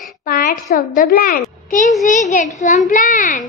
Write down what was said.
Parts of the plant. Things we get from plant.